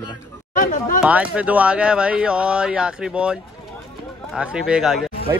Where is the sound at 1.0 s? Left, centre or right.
Centre.